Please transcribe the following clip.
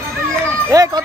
এই।